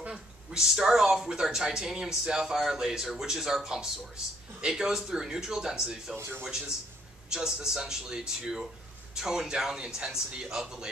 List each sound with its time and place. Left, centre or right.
0.1 s speech: centre
6.1 s speech: right
7.3 s speech: centre